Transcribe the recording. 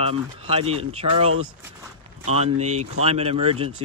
Heidi and Charles on the climate emergency.